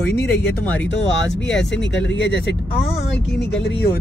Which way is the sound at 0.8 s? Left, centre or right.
Left.